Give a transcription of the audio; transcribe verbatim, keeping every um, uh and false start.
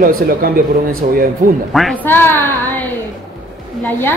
Se lo cambio por un encebollado en funda. O sea, eh, la llanta.